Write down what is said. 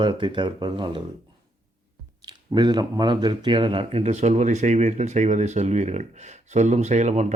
தவிர்ப்பது நல்லது. மிதுனம், மன திருப்தியான நாள். என்று சொல்வதை செய்வீர்கள், செய்வதை சொல்வீர்கள். சொல்லும் செயலும்.